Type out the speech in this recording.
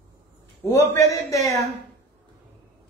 Hope yuh did deh.